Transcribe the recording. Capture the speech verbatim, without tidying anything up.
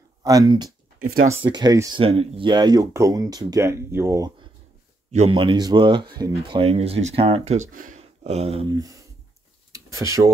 And if that's the case, then yeah, you're going to get your your money's worth in playing as these characters, um, for sure.